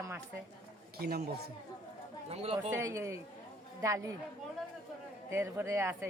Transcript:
মারছে। কি নাম বলছে? বলছে এই ডালি, তারপরে আছে।